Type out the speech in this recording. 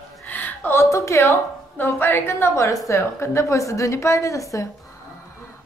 어떡해요? 너무 빨리 끝나버렸어요. 근데 벌써 눈이 빨개졌어요.